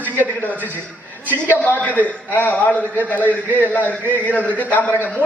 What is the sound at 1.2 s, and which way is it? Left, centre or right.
Speech, right.